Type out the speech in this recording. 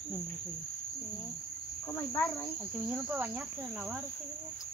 En el río. Sí. ¿Cómo hay barro ahí? Aquí vinieron para bañarse, a lavar, ¿sí vinieron?